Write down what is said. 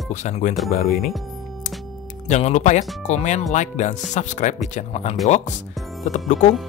Kukusan gue yang terbaru ini. Jangan lupa ya, komen, like, dan subscribe di channel Unbewox. Tetap dukung.